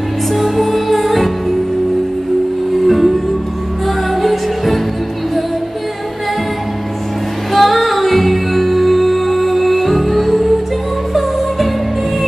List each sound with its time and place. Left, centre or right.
0.3 s music: centre
2.9 s music: centre
7.5 s music: centre